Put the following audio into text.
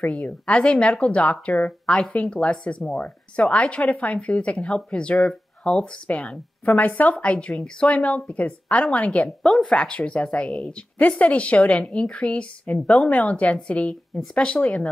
For you. As a medical doctor, I think less is more. So I try to find foods that can help preserve healthspan. For myself, I drink soy milk because I don't want to get bone fractures as I age. This study showed an increase in bone mineral density, especially in the